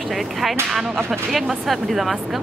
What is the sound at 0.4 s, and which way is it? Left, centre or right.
Speech, centre.